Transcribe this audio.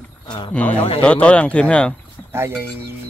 À, Ừ, tối ăn thêm ha. Tại vì.